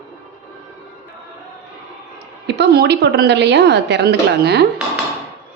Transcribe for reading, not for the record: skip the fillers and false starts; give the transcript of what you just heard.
இப்போ மூடி போட்டிருந்தோம் இல்லையா, திறந்துக்கலாங்க.